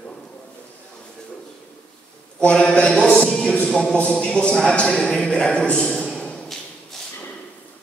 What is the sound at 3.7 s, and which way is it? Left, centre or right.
A man's voice, left.